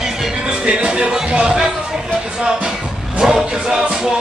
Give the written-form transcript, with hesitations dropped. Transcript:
These niggas is can't deal with cuz. Cause I'm broke, cause I'm swole.